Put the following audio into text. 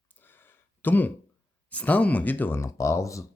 Тому ставимо відео на паузу.